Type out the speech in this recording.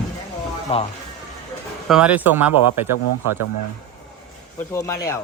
บ่ เพิ่นว่าได้ส่งมาบอกว่าไปจักโมง เข้าจักโมง เพิ่นโทรมาแล้ว